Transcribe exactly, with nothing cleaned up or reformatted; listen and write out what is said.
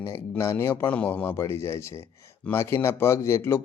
જ્ઞાનીઓ પણ મોહમાં પડી જાય છે. માખીના પગ જેટલું.